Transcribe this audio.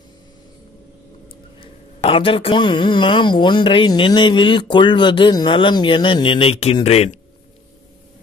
அதற்கு முன் நாம் ஒன்றை நினைவில் கொள்வது நலம் என நினைக்கின்றேன்.